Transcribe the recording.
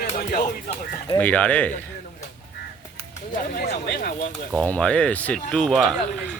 မေတာတဲ့ကောင်းပါရဲ့စစ်တူပါ။